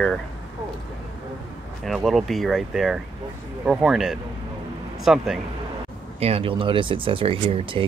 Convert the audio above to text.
And a little bee right there. Or hornet. Something. And you'll notice it says right here, take